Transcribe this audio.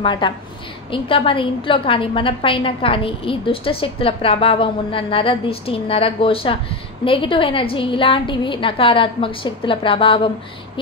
ఇంకా మన ఇంట్లో కానీ మన పైన కానీ ఈ దుష్ట శక్తుల ప్రభావం ఉన్న నరదిష్టి, నరఘోష, నెగిటివ్ ఎనర్జీ ఇలాంటివి నకారాత్మక శక్తుల ప్రభావం.